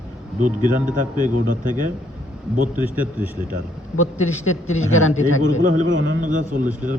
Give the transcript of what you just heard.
দুধ গ্যারান্টি থাকবে এই গরুটার থেকে 32-33 লিটার। 32-33 গ্যারান্টি থাকবে। এই গরুগুলো হলে পরে অন্যান্য যা 40 লিটার।